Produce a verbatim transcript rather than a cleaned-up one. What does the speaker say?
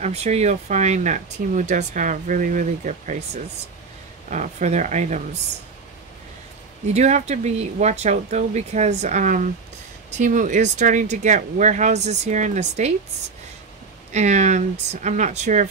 I'm sure you'll find that Temu does have really, really good prices uh, for their items. You do have to be watch out though, because um, Temu is starting to get warehouses here in the States, and I'm not sure if